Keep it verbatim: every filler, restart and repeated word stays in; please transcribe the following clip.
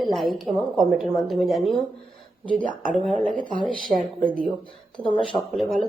Like এবং কমেন্টের মাধ্যমে জানিও। যদি আরও ভালো লাগে তাহলে শেয়ার করে দিও। তো তোমরা সকলে ভালো।